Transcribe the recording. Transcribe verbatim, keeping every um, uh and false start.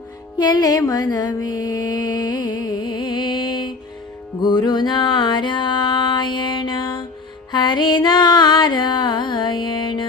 ಎಲೆ ಮನವೇ. ಗುರುನಾರಾಯಣ ಹರಿನಾರಾಯಣ.